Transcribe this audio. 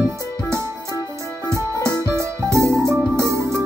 (no speech)